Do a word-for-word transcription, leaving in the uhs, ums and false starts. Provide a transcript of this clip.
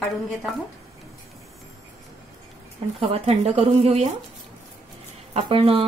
काढून घेत आहोत. आपण खवा थंड करून घेऊया. आपण.